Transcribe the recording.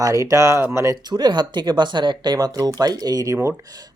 আর এটা মানে চুরের হাত থেকে বাঁচার একটাই মাত্র উপায় এই রিমোট।